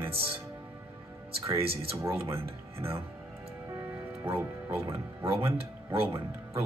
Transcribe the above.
It's crazy. It's a whirlwind, you know? Whirlwind. Whirlwind? Whirlwind.